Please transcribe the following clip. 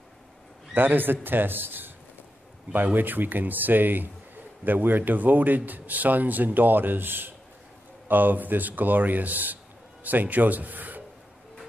That is the test by which we can say that we are devoted sons and daughters of this glorious Saint Joseph.